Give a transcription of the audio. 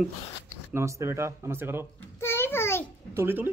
नमस्ते बेटा, नमस्ते करो। तुली तुली। तुली तुली।